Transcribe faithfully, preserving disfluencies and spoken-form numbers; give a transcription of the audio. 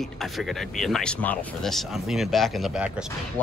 I figured I'd be a nice model for this. I'm leaning back in the backrest.